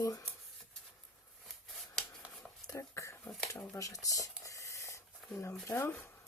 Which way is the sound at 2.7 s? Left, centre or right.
Left.